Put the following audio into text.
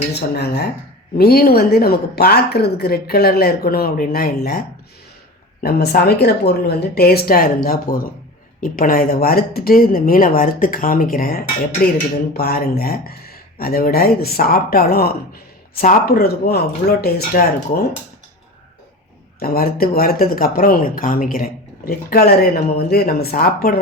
சொன்னாங்க. மீன் வந்து நமக்கு பார்க்குறதுக்கு ரெட் கலரில் இருக்கணும் அப்படின்னா இல்லை, நம்ம சமைக்கிற பொருள் வந்து டேஸ்ட்டாக இருந்தால் போதும். இப்போ நான் இதை வறுத்துட்டு இந்த மீனை வறுத்து காமிக்கிறேன், எப்படி இருக்குதுன்னு பாருங்கள். அதை விட இது சாப்பிட்டாலும் சாப்பிட்றதுக்கும் அவ்வளோ டேஸ்ட்டாக இருக்கும். நான் வறுத்ததுக்கப்புறம் உங்களுக்கு காமிக்கிறேன். ரெட் கலரு நம்ம வந்து நம்ம சாப்பிட்ற.